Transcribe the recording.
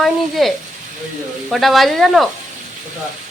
হয়নি যে। কটা বাজে জানো?